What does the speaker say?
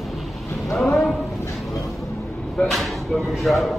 I don't know. That's